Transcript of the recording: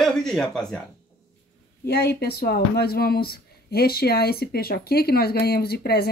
O vídeo aí, rapaziada. E aí, pessoal, nós vamos rechear esse peixe aqui que nós ganhamos de presente.